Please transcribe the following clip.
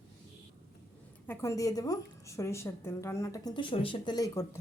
এখন দিয়ে দেব সরিষার তেল। রান্নাটা কিন্তু সরিষার তেলেই করতে।